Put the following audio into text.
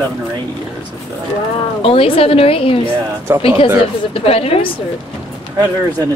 7 or 8 years of the. Wow. Only 7 or 8 years? Yeah. Because of the predators? Predators and